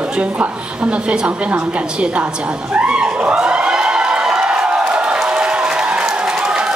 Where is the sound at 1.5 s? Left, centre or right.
Right.